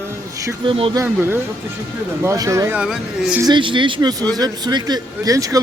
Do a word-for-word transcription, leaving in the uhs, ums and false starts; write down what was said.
Şık ve modern böyle. Çok teşekkür ederim. Maşallah. Ben, ya ben, e, Size hiç değişmiyorsunuz. Hep sürekli genç kalıyorsunuz.